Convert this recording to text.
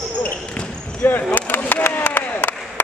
Jest! Dobrze!